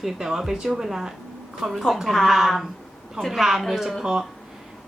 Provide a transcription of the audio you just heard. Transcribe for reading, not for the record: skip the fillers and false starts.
คือแต่ว่าเป็นช่วงเวลาความรู้สึกของไทม์ ของไทม์โดยเฉพาะ